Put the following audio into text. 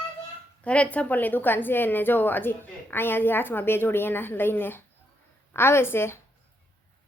ઘરે જ ચપ્પલની દુકાન છે. ને જો હજી અહીંયા હજી હાથમાં બે જોડી એના લઈને આવે છે.